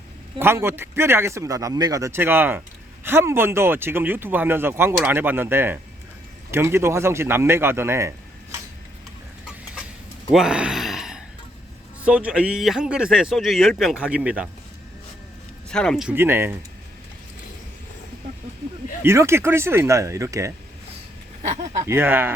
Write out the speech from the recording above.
광고 특별히 하겠습니다. 남매가든. 제가 한 번도 지금 유튜브 하면서 광고를 안 해봤는데 경기도 화성시 남매가든에 와, 소주 이 한 그릇에 소주 10병 각입니다. 사람 죽이네. 이렇게 끓일 수도 있나요? 이렇게? 이야.